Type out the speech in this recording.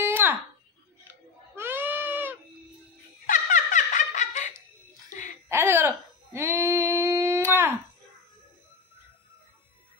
ऐसे करो।